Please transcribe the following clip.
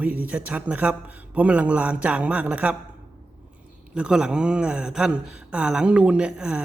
ให้ชัดๆนะครับ เพราะมันลางๆจางมากนะครับ แล้วก็หลังท่านหลังนูนเนี่ย